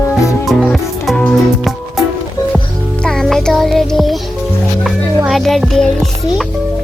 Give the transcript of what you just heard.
তা আমি তো অলরেডি অর্ডার দিয়ে দিছি।